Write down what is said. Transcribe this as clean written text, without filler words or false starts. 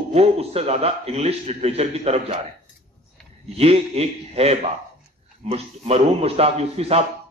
वो उससे ज्यादा इंग्लिश लिटरेचर की तरफ जा रहे हैं। ये एक है बात। मरहूम मुश्ताक यूसुफी साहब।